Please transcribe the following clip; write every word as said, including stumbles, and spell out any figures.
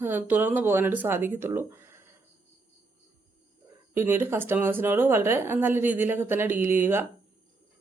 തുടർന്ന് പോകാനായിട്ട് സാധിക്കത്തുള്ളൂ. പിന്നീട് കസ്റ്റമേഴ്സിനോട് വളരെ നല്ല രീതിയിലൊക്കെ തന്നെ ഡീൽ ചെയ്യുക.